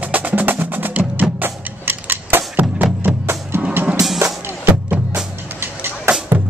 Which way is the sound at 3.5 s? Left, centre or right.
Right.